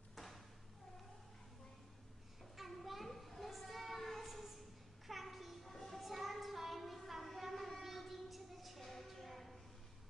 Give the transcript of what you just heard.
And when Mr. and Mrs. Cranky returned home, they found Grandma reading to the children.